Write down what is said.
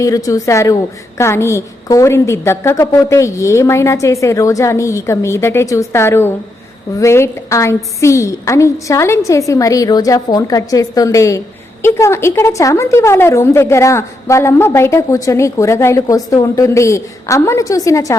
మీరు చూశారు. కానీ కోరింది దక్కకపోతే ఏమైనా చేసే రోజాని ఇక మీదటే చూస్తారు. Wait and see అని ఛాలెంజ్ చేసి మరీ రోజా ఫోన్ కట్ చేస్తుంది. ఇక ఇక్కడ చామంతి వాళ్ళ రూమ్ దగ్గర వాళ్ళమ్మ బయట కూర్చొని కూరగాయలు కోస్తూ ఉంటుంది. అమ్మను చూసిన